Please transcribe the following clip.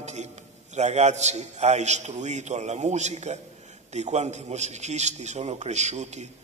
Ragazzi ha istruito alla musica, di quanti musicisti sono cresciuti.